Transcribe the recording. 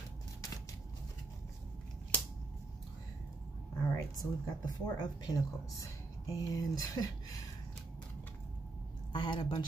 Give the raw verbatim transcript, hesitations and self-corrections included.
All right, so we've got the Four of Pentacles, and I had a bunch